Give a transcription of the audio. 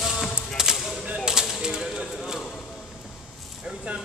You gotta jump to the floor. Yeah, you gotta jump to the middle. Every time.